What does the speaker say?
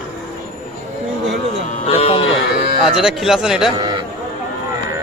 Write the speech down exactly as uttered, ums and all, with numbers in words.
এটা পনেরো। আর যেটা খিলাছেন এটা?